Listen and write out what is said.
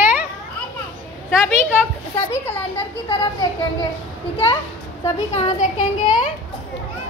सभी को, सभी कैलेंडर की तरफ देखेंगे, ठीक है? सभी कहाँ देखेंगे?